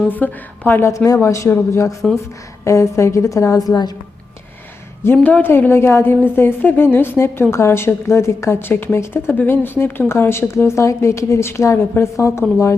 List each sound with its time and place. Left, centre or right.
0.1 s a woman's voice: left
0.8 s speech: left
5.1 s a woman's voice: left
5.4 s speech: left